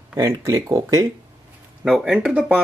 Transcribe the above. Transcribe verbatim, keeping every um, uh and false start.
and click OK. Now enter the password.